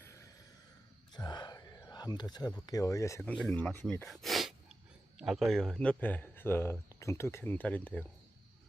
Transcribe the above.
자, 한 번 더 찾아볼게요. 예, 생강거리는 많습니다. 아까 옆에서 중투 캔 자리인데요.